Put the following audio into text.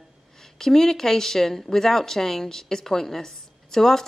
Communication without change is pointless. So after